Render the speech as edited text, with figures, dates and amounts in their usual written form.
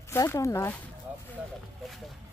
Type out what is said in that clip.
Sao cho nó.